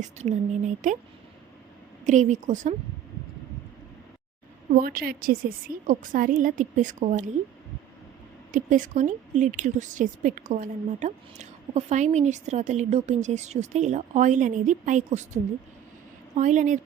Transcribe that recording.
చేస్తున్నాను నేనైతే గ్రేవీ కోసం. వాటర్ యాడ్ చేసేసి ఒకసారి ఇలా తిప్పేసుకోవాలి. తిప్పేసుకొని లిడ్ క్లోజ్ చేసి పెట్టుకోవాలన్నమాట. ఒక 5 మినిట్స్ తర్వాత లిడ్ ఓపెన్ చేసి చూస్తే ఇలా ఆయిల్ అనేది పైకి వస్తుంది. ఆయిల్ అనేది.